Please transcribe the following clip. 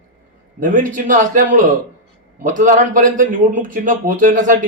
नवीन चिन्ह असल्यामुळं मतदारांपर्यंत निवडणूक चिन्ह पोहोचवण्यासाठी.